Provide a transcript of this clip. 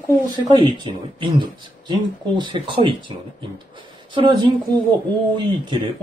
口世界一のインドですよ。人口世界一のインド。それは人口が多いけれ